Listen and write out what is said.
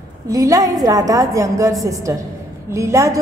Leela is Radha's younger sister. Leela जो